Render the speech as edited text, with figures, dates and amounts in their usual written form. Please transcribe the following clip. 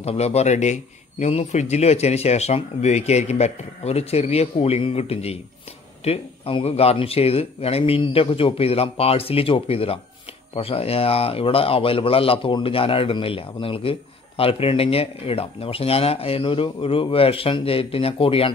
നമ്മളിപ്പോൾ റെഡിയായി. ഇനി ഒന്ന് ഫ്രിഡ്ജിൽ വെച്ചതിന് ശേഷം ഉപയോഗിക്കുകയായിരിക്കും ബെറ്റർ. ഒരു ചെറിയ കൂളിംഗ് കിട്ടും ചെയ്യും. എന്നിട്ട് നമുക്ക് ഗാർണിഷ് ചെയ്ത് വേണമെങ്കിൽ മിൻറ്റൊക്കെ ചോപ്പ് ചെയ്തിടാം, പാഴ്സലി ചോപ്പ് ചെയ്തിടാം. പക്ഷേ ഇവിടെ അവൈലബിൾ അല്ലാത്തതുകൊണ്ട് ഞാൻ ഇടുന്നില്ല. അപ്പോൾ നിങ്ങൾക്ക് താല്പര്യം ഉണ്ടെങ്കിൽ ഇടാം. പക്ഷേ ഞാൻ അതിനൊരു വേർഷൻ ചെയ്തിട്ട് ഞാൻ കൊറിയാണ്ടർ.